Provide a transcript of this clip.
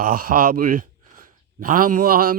아합을 나무.